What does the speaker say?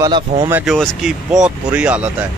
वाला फोम है जो इसकी बहुत बुरी हालत है।